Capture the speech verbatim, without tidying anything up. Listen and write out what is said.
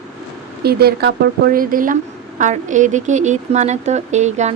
ঈদের কাপড় পরিয়ে দিলাম। আর এইদিকে ঈদ মানে তো এই গান।